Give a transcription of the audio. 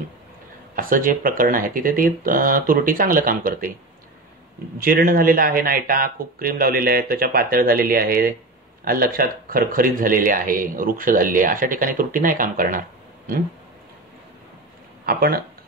असं जे प्रकरण आहे तिथे ती तुरटी चांगलं काम करते. जीर्ण झालेला आहे नायटा, खूप क्रीम लावलेली आहे, त्वचा पातळ झालेली आहे, लक्षात खरखरीत झालेली आहे, वृक्ष झालेली आहे, अशा ठिकाणी तुरटी नाही काम करणार. आपण.